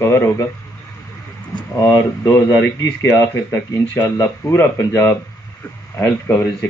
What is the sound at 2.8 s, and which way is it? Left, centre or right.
Speech, left.